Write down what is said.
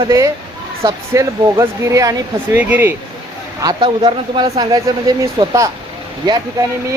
मध्ये सबसेल बोगसगिरी आणि फसवेगिरी. आता उदाहरण तुम्हाला सांगायचं म्हणजे मी स्वतः या ठिकाणी मी.